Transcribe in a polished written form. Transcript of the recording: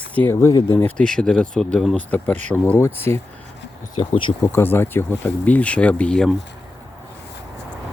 Виведений в 1991 році. Ось я хочу показати його так більший об'єм.